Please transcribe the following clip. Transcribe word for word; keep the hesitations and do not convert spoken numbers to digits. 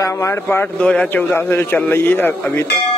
रामायण पाठ दो हज़ार चौदह से जो चल रही है अभी तक।